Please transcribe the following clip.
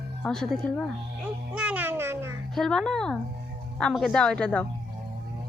আমার সাথে খেলবা? না না না না। খেলবা না? আমাকে দাও, এটা দাও।